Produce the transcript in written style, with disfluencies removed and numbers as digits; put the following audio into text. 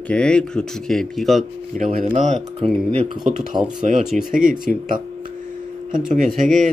개, 그리고 두 개 미각이라고 해야 되나? 약간 그런 게 있는데 그것도 다 없어요. 지금 세 개, 지금 딱 한쪽에 세 개.